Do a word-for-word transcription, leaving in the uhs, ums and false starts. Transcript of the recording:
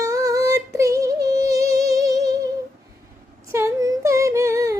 രാത്രി ചന്ദന.